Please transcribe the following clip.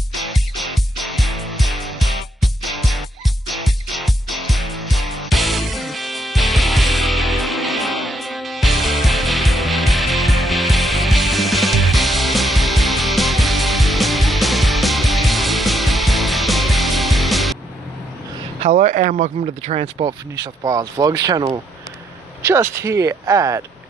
Hello and welcome to the Transport for New South Wales Vlogs channel. Just here at